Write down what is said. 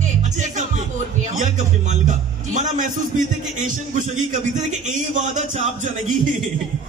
اچھا، یک گپے، یک گپے مالکا۔ جی۔ منا محسوس بیتے کہ ایشن گشگی کبیتے کہ اے وعدہ چاپ جنگی۔